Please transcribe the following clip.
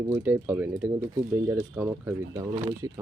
বইটাই পাবেন। এটা কিন্তু খুব ডেঞ্জারাস কামাখ্যার বিদ্যা। আমরা বলছি।